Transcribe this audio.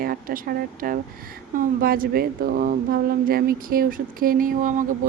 8টা 8:30 বাজবে। তো ভাবলাম যে আমি খেয়ে ওষুধ খেয়ে নিই। ও আমাকে।